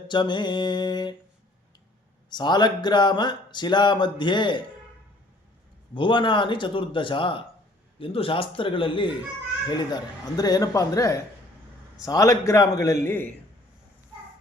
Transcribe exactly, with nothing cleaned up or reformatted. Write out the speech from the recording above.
ಮೇ ಸಾಲಗ್ರಾಮ ಶಿಲಾಮಧ್ಯೆ ಭುವನಾನಿ ಚತುರ್ದಶ ಎಂದು ಶಾಸ್ತ್ರಗಳಲ್ಲಿ ಹೇಳಿದ್ದಾರೆ. ಅಂದರೆ ಏನಪ್ಪ ಅಂದರೆ, ಸಾಲಗ್ರಾಮಗಳಲ್ಲಿ.